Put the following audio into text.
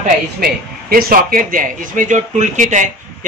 है इसमें ये सॉकेट दिया है, इसमें जो टूल किट है।